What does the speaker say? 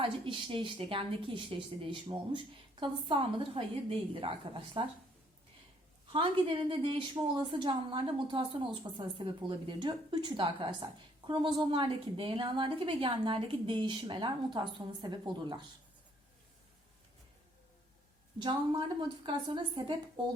Sadece işleyişte, gendeki işleyişte değişme olmuş. Kalıtsal mıdır? Hayır, değildir arkadaşlar. Hangilerinde değişme olası canlılarda mutasyon oluşmasına sebep olabilir diyor. Üçü de arkadaşlar. Kromozomlardaki, DNA'lardaki ve genlerdeki değişmeler mutasyona sebep olurlar. Canlılarda modifikasyona sebep.